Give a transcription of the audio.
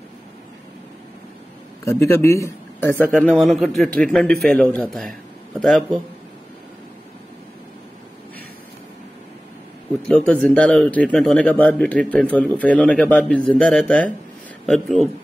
कभी कभी ऐसा करने वालों का ट्रीटमेंट भी फेल हो जाता है, पता है आपको। कुछ लोग तो जिंदा ट्रीटमेंट होने के बाद भी, ट्रीटमेंट फेल होने के बाद भी जिंदा रहता है, पर।